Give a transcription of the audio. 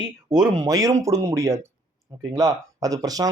ஒரு மயிரும் பிடுங்க முடியாது. ஓகேங்களா? அது பிரசாந்த்.